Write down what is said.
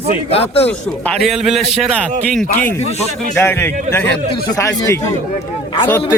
আড়িয়াল বিলের সেরা king king direct দেখেন সাইজ কি।